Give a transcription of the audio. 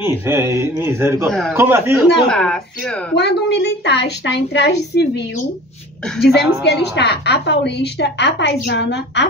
Misericórdia. Como assim? Não. Fácil. Quando um militar está em traje civil, dizemos que ele está à paulista, à paisana, à